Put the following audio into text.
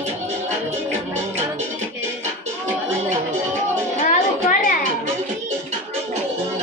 हाँ, वो कर रहा है।